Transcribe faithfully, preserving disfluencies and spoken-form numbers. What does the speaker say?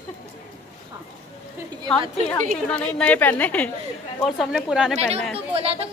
हम ती, हम तीनों ने नए पहने और सबने पुराने पहने हैं। बोला था।